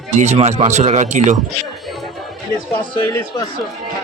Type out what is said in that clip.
ইলিশ মাছ 500 টাকা কিলো। ইলিশ 500, ইলিশ 500।